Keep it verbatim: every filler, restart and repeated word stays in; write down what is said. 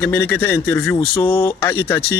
Mbeni kete interview so a itachi.